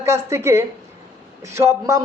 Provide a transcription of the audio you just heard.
কাছ থেকে সব।